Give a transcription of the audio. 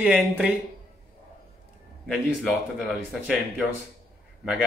Entri negli slot della lista Champions. Magari.